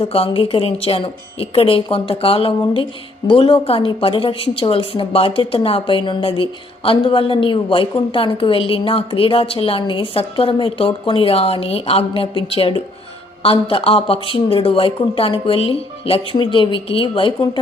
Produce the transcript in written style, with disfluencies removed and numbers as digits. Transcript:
అంగీకరించాను. ఇక్కడే కొంతకాలం ఉండి భూలోకాన్ని పరిరక్షించవలసిన బాధ్యత నాపైనున్నది. అందువల్ల నీవు వైకుంఠానికి వెళ్ళి నా క్రీడాచలాన్ని సత్వరమే తోడ్కొనిరా అని ఆజ్ఞాపించాడు. అంత ఆ పక్షీంద్రుడు వైకుంఠానికి వెళ్ళి లక్ష్మీదేవికి వైకుంఠ